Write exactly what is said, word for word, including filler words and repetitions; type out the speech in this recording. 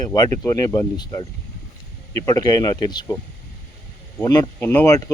వాటితోనే బంధిస్తాడు. ఇప్పటికైనా తెలుసుకో. ఉన్న ఉన్న వాటితో.